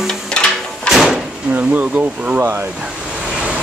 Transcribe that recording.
And we'll go for a ride.